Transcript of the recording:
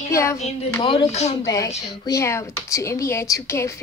We have Mortal Kombat. We have NBA 2K.